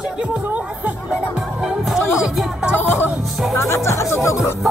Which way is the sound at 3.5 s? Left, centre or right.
Left.